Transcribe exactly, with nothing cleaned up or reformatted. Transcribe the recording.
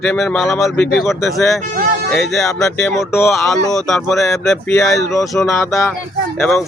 টেমের মালামাল বিক্রি করতেছে। এই যে আপনার টমেটো, আলু, তারপরে আপনার পেঁয়াজ, রসুন, আদা এবং।